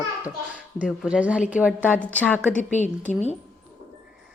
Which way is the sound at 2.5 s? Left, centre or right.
Left.